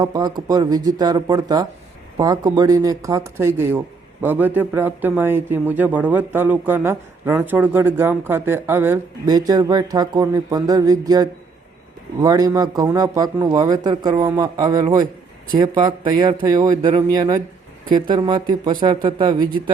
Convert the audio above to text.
પાક પર વીજતાર પડતા પાક બળીને ખાખ થઈ ગયો. બાબતે પ્રાપ્ત માહિતી મુજબ હળવદ તાલુકાના રણછોડગઢ ગામ ખાતે આવેલ બેચરભાઈ ઠાકોરની 15 વીઘા વાડીમાં ઘઉંના પાકનું વાવેતર કરવામાં આવેલ હોય, જે પાક તૈયાર થયો હોય દરમિયાન જ ખેતરમાંથી પસાર થતા વીજ.